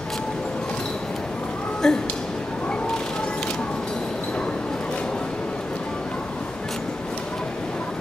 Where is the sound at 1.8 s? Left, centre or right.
Centre.